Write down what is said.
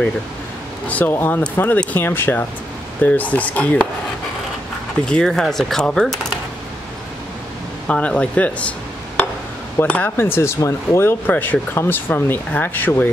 So on the front of the camshaft, there's this gear. The gear has a cover on it like this. What happens is when oil pressure comes from the actuator,